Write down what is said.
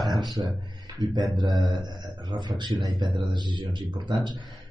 Parar-se i reflexionar i prendre decisions importants.